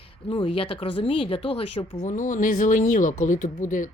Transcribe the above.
Ну, я так розумію, для того, щоб воно не зеленіло, коли тут буде.